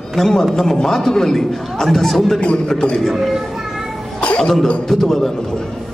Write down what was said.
ನಮ್ಮ ನಮ್ಮ ಮಾತುಗಳಲ್ಲಿ ಅಂಥ ಸೌಂದರ್ಯವನ್ನು ಕಟ್ಟೋದಿದೆಯಲ್ಲ, ಅದೊಂದು ಅದ್ಭುತವಾದ ಅನುಭವ.